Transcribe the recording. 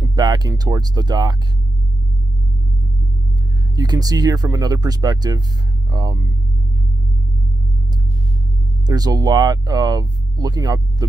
Backing towards the dock. You can see here from another perspective, there's a lot of looking out the